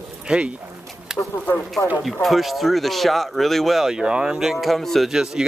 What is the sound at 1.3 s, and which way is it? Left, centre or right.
Speech, left.